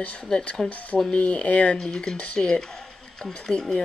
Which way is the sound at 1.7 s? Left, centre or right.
Left.